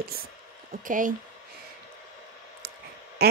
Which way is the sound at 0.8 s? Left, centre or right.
Right.